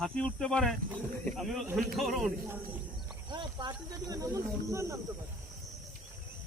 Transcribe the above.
হাতি উঠতে পারে, আমি পারবো। হ্যাঁ, পার্টি যদি নামুন, সুন্দর নামতে পারে।